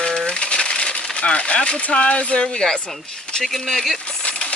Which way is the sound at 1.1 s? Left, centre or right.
Left.